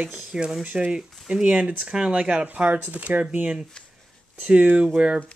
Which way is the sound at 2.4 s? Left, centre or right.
Right.